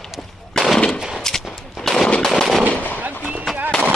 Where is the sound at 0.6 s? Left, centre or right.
Centre.